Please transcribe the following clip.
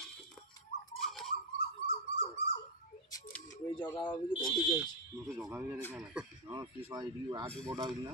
ଏଇ ଜଗା ଭାବିକି ଦୌଡ଼ିକି ଯାଉଛି। ମୁଁ ସେ ଜଗା ବି ଦେଖା ହେଲା। ହଁ, କି ଶଳା ଏଇଠିକି ଆଠୁ ବଡ଼ ହଉଛି ନା।